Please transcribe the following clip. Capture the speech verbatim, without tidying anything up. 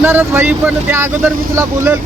भाई, पण त्या अगोदर मी तुला बोलेल.